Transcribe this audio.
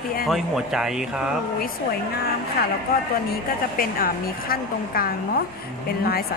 ห้อยหัวใจครับ โอ้ยสวยงามค่ะ แล้วก็ตัวนี้ก็จะเป็นมีขั้นตรงกลางเนาะเป็นลาย